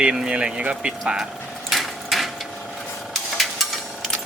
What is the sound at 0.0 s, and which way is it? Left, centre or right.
Speech, centre.